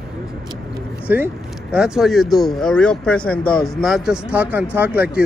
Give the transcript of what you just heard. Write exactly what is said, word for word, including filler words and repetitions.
See? That's what you do. A real person does. Not just talk and talk like you.